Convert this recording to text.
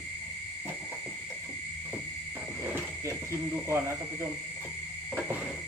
แกะชิมดูก่อนนะท่านผู้ชม